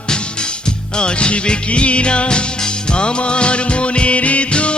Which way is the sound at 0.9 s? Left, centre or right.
Left.